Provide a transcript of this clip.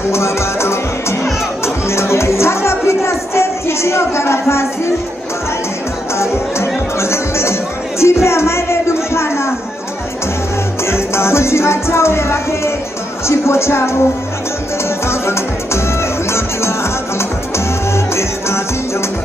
Takapika step tichinogara pasi. Tipe amai vedu mukana kuti vataure vape chipo chavo.